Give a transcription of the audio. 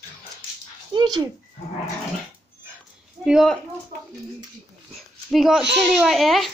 YouTube. We got Tilly right here.